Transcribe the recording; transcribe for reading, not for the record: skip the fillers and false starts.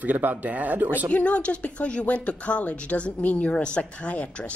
Forget about Dad or something? You know, just because you went to college doesn't mean you're a psychiatrist.